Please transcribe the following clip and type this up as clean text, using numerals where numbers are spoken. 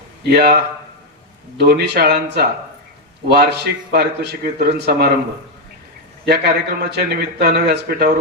या दोन्ही शाळांचा वार्षिक पारितोषिक वितरण समारंभ या कार्यक्रमाच्या निमित्तानं व्यासपीठावर.